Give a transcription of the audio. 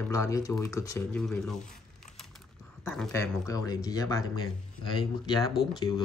Em lên cái chui cực xịn cho quý vị luôn. Tặng kèm một cái ổ điện trị giá 300.000. Đấy, mức giá 4,5 triệu.